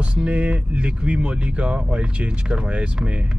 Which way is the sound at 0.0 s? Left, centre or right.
Right.